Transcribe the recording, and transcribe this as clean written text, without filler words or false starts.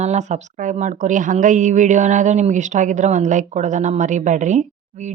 Subscribe ಮಾಡ್ಕೊರಿ. ಹಂಗೆ ಈ ವಿಡಿಯೋ ಏನಾದರೂ ನಿಮ್ಗೆ ಇಷ್ಟ ಆಗಿದ್ರೆ ಒಂದು ಲೈಕ್ ಕೊಡೋದನ್ನು ಮರಿಬೇಡ್ರಿ.